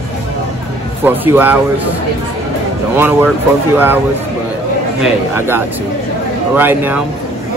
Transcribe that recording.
For a few hours. Don't want to work for a few hours, but hey, I got to. But right now,